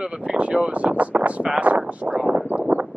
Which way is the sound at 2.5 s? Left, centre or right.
Right.